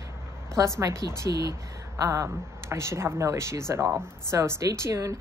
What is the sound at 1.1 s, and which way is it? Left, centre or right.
A woman's voice, right.